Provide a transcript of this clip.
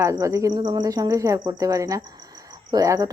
কাজ বাজে কিন্তু তোমাদের সঙ্গে শেয়ার করতে পারি না। তো এতটা।